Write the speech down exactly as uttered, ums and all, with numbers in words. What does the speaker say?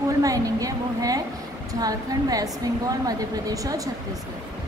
Coal mining है वो है झारखंड, वेस्ट बंगाल, मध्य प्रदेश और छत्तीसगढ़।